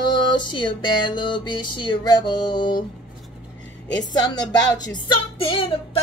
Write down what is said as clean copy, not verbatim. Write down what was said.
She a bad little bitch. She a rebel. It's something about you. Something about.